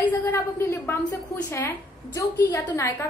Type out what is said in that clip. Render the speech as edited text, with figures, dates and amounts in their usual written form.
अगर आप अपने लिप बाम से खुश हैं, जो कि या तो नायका।